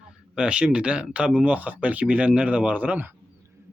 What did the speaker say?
Ve şimdi de tabi muhakkak belki bilenler de vardır ama.